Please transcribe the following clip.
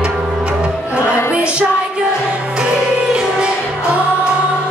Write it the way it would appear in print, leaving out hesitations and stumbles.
But I wish I could feel it all.